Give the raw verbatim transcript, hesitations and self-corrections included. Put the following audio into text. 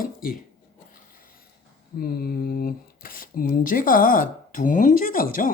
일. 음, 문제가 두 문제다, 그죠?